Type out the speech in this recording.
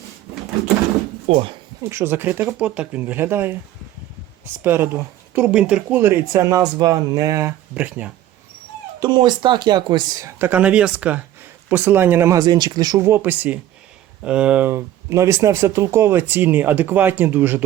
О, якщо закрити капот, так він виглядає спереду. Турбоінтеркулер, і це назва не брехня. Тому ось так якось, така навіска. Посилання на магазинчик лишу в описі. Навісне все толкове, ціни адекватні, дуже.